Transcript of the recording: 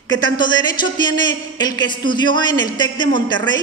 Que tanto derecho tiene el que estudió en el TEC de Monterrey.